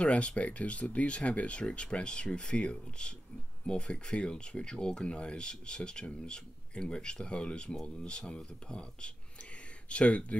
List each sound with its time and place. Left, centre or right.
0.0 s speech: left